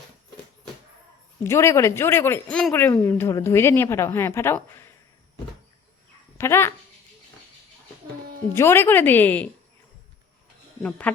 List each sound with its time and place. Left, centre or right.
1.5 s speech: centre
6.3 s speech: centre
8.5 s speech: centre
10.8 s speech: centre